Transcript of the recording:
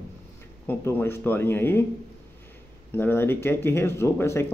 Contou uma historinha aí. Na verdade, ele quer que resolva essa.